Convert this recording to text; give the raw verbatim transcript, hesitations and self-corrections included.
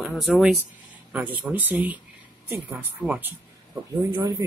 As always, I just want to say thank you guys for watching. Hope you enjoyed the video.